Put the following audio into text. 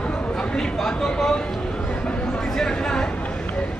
अपनी बातों को मजबूती से रखना है।